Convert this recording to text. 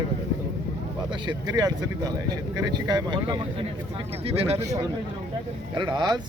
आता शेतकरी अडचणीत आलाय, शेतकऱ्याची काय मागणी आहे की तुम्ही किती देणार आहे सांगा. कारण आज.